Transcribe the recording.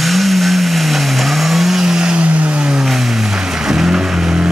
(no speech)